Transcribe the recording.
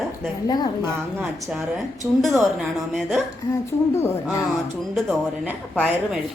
നല്ല കറിയാ. മാങ്ങ അച്ചാറ്, ചുണ്ട് തോരനാണോ അമ്മേ അത്? ആ, ചുണ്ട് തോരൻ. ആ, ചുണ്ട് തോരന്, പയറ് മെഴുക്ക്.